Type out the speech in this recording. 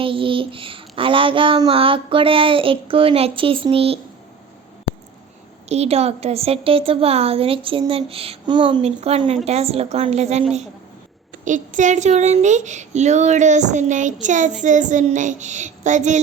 అలాగా మాకు కూడా ఎక్కువ నచ్చేసినాయి. ఈ డాక్టర్ సెట్ అయితే బాగా నచ్చిందండి. మా మమ్మీని కొనంటే అసలు కొనలేదండి. ఇటు సైడ్ చూడండి, లూడోస్ ఉన్నాయి, చెస్సెస్ ఉన్నాయి, పజిల్.